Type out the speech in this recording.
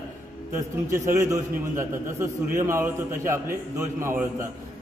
तर तुमचे सगळे दोष निघून जातात. जसं सूर्य मावळतो तसे आपले दोष मावळतात.